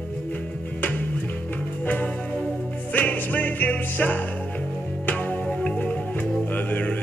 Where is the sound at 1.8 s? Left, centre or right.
Left.